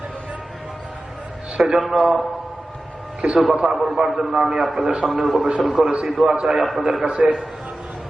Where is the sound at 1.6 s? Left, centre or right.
Centre.